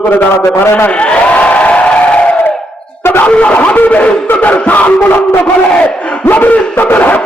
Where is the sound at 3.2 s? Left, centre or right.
Left.